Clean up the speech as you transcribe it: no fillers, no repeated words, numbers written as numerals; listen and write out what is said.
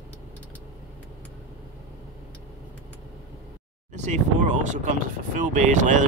This A4 also comes with a full beige leather.